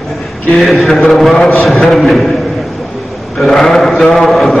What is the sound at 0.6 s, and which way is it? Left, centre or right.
A man's voice, centre.